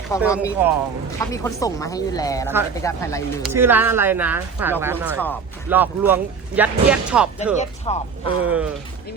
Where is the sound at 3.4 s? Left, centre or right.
Centre.